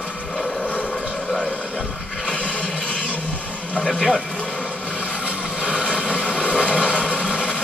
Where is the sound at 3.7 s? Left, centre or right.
Left.